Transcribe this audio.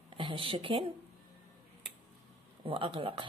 هالشكل وأغلقها.